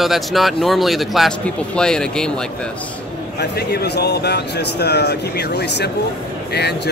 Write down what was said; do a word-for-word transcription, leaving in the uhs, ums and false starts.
That's not normally the class people play in a game like this. I think it was all about just uh, keeping it really simple and